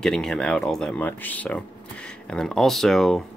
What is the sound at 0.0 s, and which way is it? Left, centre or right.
Speech, centre.